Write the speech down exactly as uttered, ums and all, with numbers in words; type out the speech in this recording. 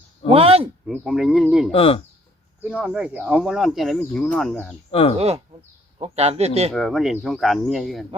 ว้าย หูผมได้ยินนี่เนี่ย เออ คือนอนด้วยสิเอาบ่นอนจังไดมันหิวนอนว่าหั่น เออ เออสงกรานต์ดิติ เออมันเล่นสงกรานต์เมียอยู่หั่น